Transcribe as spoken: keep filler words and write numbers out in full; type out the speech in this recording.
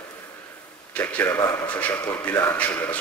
Chiacchieravamo, facciamo un po' il bilancio della